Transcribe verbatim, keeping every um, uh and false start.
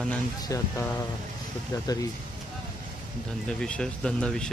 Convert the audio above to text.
दुकानांचे आता सध्या तरी धंदे विशेष धंदा विशेष.